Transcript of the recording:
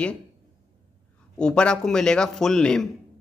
ऊपर आपको मिलेगा फुल नेम।